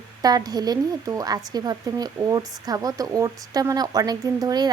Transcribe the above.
ঢেলে নিয়ে তো আজকে ভাবছি আমি ওটস খাবো। তো ওটসটা মানে অনেক দিন ধরেই।